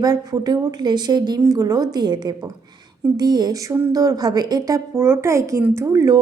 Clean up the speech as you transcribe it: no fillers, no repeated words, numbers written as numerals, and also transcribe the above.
এবার ফুটে উঠলে সেই ডিমগুলোও দিয়ে দেব। দিয়ে সুন্দরভাবে এটা পুরোটাই কিন্তু লো।